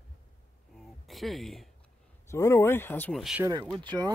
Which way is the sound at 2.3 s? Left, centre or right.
Centre.